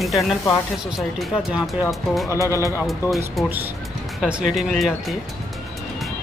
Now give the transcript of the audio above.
Internal part है society का, जहाँ पे आपको अलग अलग outdoor sports facility मिल जाती है।